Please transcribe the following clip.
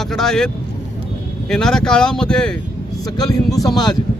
आकडा आहेत. येणाऱ्या काळामध्ये सकल हिंदू समाज.